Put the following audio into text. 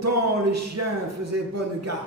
Longtemps les chiens faisaient bonne garde.